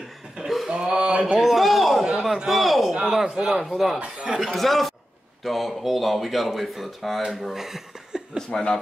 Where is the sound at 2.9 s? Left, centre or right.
Centre.